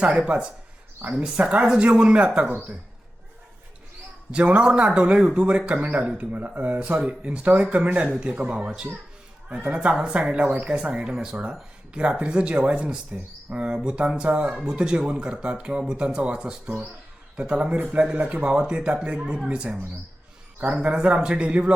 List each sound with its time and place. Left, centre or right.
0.0 s a man's voice: centre
4.3 s a man's voice: centre
10.7 s a man's voice: centre
20.8 s a man's voice: centre